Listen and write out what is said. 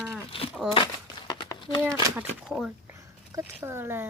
เออ เนี่ยค่ะทุกคน ก็เจอแล้ว